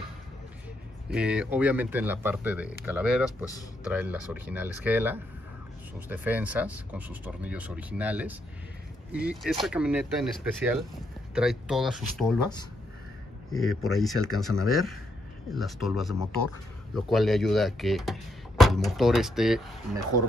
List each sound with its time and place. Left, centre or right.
1.1 s speech: centre
13.5 s speech: left
13.8 s speech: centre